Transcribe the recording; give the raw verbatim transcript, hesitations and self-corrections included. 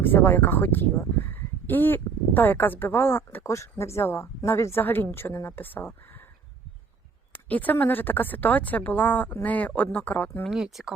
Взяла, яка хотіла. І та, яка збивала, також не взяла. Навіть взагалі нічого не написала. І це в мене вже така ситуація була неоднократно. Мені цікаво.